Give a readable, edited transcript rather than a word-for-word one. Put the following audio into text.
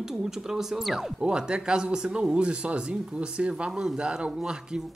Útil para você usar. Ou até caso você não use sozinho, que você vá mandar algum arquivo.